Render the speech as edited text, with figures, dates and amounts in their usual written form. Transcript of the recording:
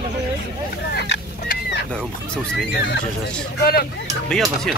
باعوهم 75 درهم الدجاجات بياضات.